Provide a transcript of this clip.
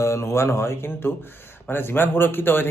নোহোৱা নহয়, কিন্তু মানে যিমান সুৰক্ষিত হৈ।